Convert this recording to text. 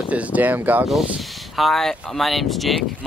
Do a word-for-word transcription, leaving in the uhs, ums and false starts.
With his damn goggles. Hi, my name's Jake.